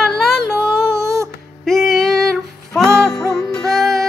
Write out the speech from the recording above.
La, lo. We're far from the